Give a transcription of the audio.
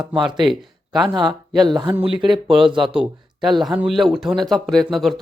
मारते. कान्हा या लहान मुलीकडे पळत जातो. त्या लहान मुलीला उठवण्याचा प्रयत्न करतो.